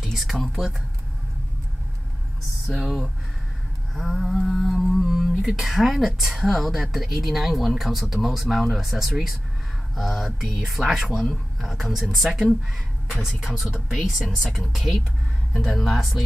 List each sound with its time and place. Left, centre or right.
0.0 s a sound: centre
0.4 s a woman's voice: centre
2.7 s speech: centre
3.9 s a woman's voice: centre
14.1 s speech: centre
14.4 s a woman's voice: centre